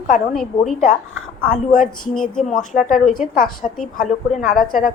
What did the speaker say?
কারণ এই বড়িটা আলু আর ঝিঙের যে মশলাটা রয়েছে তার সাথেই ভালো করে নাড়াচাড়া।